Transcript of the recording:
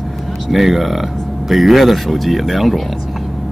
那个北约的手机两种。